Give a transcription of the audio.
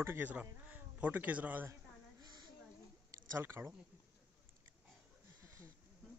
Photo खींच रहा हूँ, फोटो खींच रहा हूँ। चल खड़ो।